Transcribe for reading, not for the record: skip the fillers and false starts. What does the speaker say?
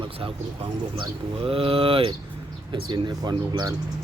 รักษาคุ้มครองลูกหลานปู่เอ้ย ให้ศีลให้พรลูกหลาน